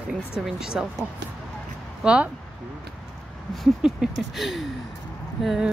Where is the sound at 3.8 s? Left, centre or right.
Centre.